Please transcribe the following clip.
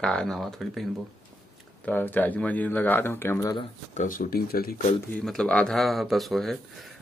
का नवा थोड़ी पहनबो। तो चार्जिंग वार्जिंग लगा दे कैमरा ला, कल शूटिंग चलही। कल भी मतलब आधा बस हो है।